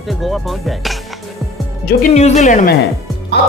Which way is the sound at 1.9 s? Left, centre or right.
Left.